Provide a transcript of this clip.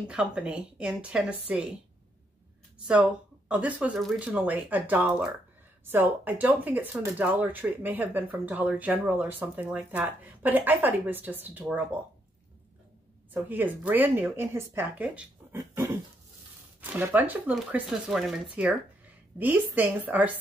Company in Tennessee. So, oh, this was originally $1. So I don't think it's from the Dollar Tree. It may have been from Dollar General or something like that. But I thought he was just adorable. So he is brand new in his package. And a bunch of little Christmas ornaments here. These things are